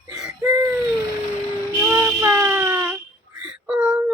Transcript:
ও মা, ও।